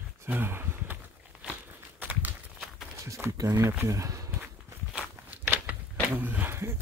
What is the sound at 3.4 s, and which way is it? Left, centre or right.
Speech, right.